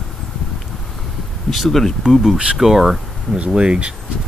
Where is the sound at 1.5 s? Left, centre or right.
Centre.